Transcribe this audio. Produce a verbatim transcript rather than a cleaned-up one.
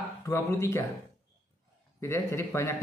dua puluh tiga. Gitu ya. Jadi banyaknya.